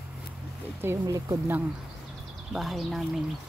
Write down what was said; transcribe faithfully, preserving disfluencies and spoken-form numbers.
Ito yung likod ng bahay namin.